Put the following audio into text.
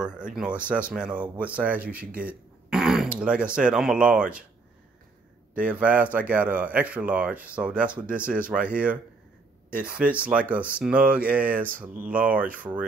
You know, assessment of what size you should get. Like I said, I'm a large. They advised I got a extra large, so that's what this is right here. It fits like a snug ass large for real.